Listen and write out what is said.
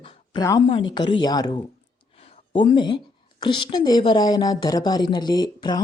ಪ್ರಾಮಾಣಿಕರು ಯಾರು? ಒಮ್ಮೆ ಕೃಷ್ಣದೇವರಾಯನ ದರಬಾರಿನಲ್ಲಿ.